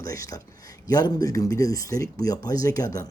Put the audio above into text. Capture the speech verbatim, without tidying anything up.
Arkadaşlar. Yarın bir gün bir de üstelik bu yapay zekadan.